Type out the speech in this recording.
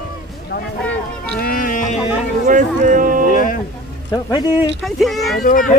네, 수고했어요. 자, 화이팅! 화이팅!